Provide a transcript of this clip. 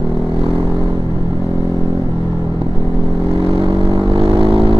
(no speech)